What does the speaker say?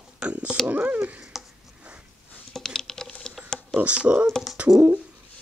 En sånn en. Og så to.